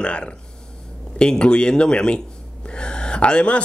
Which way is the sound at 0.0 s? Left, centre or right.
Left.